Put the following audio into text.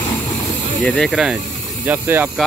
ये देख रहे हैं, जब से आपका।